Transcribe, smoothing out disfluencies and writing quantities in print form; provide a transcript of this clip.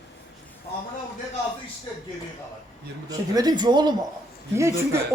Amına bu ne kaldı işte geriye kalan. 24 Şey demedim ki oğlum. Niye? Çünkü.